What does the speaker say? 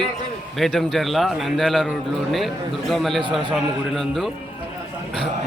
బేతంచెర్ల నంద్యాల రోడ్లోని దుర్గా మల్లేశ్వర స్వామి గుడి నందు.